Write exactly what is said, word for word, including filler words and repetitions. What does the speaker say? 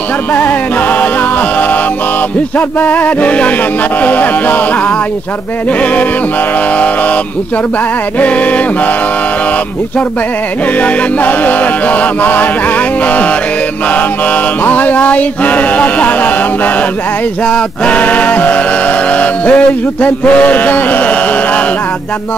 Sorbeno, in Sorbeno, non è sola, in Sorbeno, in Sorbeno, in Sorbeno, non è sola, ma dai, ma dai, ci passana con me sei sette, e su tempo bene, da.